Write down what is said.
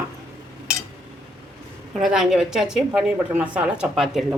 அவ்வளோதான், இங்கே வச்சாச்சு. பன்னீர் பட்டர் மசாலா சப்பாத்தி ரெண்டு.